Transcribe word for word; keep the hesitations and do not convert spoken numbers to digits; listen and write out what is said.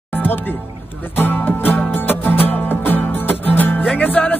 Oddiy. Yangasani.